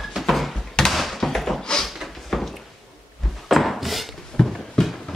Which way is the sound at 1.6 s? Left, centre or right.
Centre.